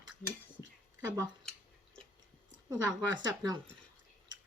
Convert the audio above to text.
แซ่บบ่ ลูกสาวก็แซ่บน้อง